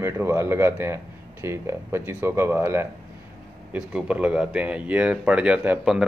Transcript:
Metre वाल लगाते हैं, ठीक है, 2500 का वाल है, इसके ऊपर लगाते हैं। ये पड़ जाता है 15।